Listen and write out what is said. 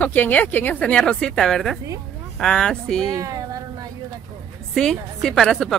¿Quién es? ¿Quién es? Tenía Rosita, ¿verdad? Sí. Ah, sí. Voy a dar una ayuda con Sí, sí, para su papá.